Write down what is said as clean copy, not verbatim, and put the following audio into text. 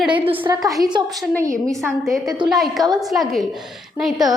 दुसरा काहीच ऑप्शन नाही आहे. मी सांगते ते तुला ऐकावंच लागेल, नाहीतर.